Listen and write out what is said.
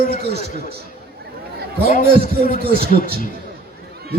Request করছি, কংগ্রেসকেও request করছি।